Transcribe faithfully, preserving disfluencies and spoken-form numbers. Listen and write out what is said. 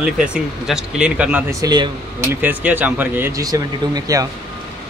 Only facing just clean करना था, इसीलिए ओनली फेस किया, चाम्फर किया। ये जी सेवेंटी टू में किया।